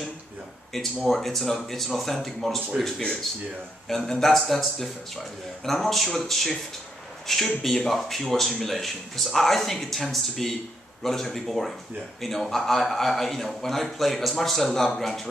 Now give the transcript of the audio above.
Yeah. It's an authentic motorsport experience. Yeah. And that's the difference, right? Yeah. And I'm not sure that Shift should be about pure simulation, because I think it tends to be relatively boring. Yeah. You know, I when I play, as much as I love Gran